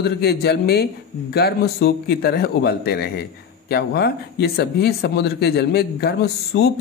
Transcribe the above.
के जल में गर्म सूप की तरह उबलते रहे। क्या हुआ? ये सभी समुद्र के जल में गर्म सूप।